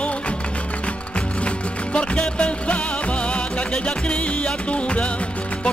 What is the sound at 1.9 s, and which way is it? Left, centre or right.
Music, left.